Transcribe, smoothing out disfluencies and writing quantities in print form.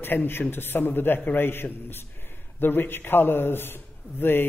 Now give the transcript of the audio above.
Attention to some of the decorations, the rich colours, the